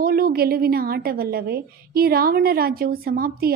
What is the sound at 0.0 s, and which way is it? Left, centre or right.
A woman's voice, right.